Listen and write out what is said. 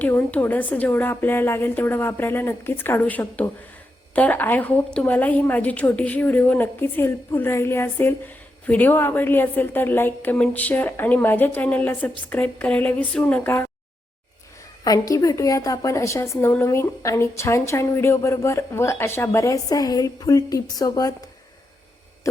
ठेवून थोडंसं जेवढं आपल्याला लागेल तेवढं वापरायला नक्कीच काढू शकतो. तर I hope तुम्हाला ही माझी छोटीशी व्हिडिओ नक्कीच हेल्पफुल राहिली असेल. व्हिडिओ आवडली असेल तर like, comment, share आणि माझ्या चॅनलला सबस्क्राईब करायला विसरू नका. आणखी भेटूयात आपण अशाच नवनवीन आणि छान छान व्हिडिओबरोबर व अशा बऱ्याचशा हेल्पफुल टिप्ससोबत.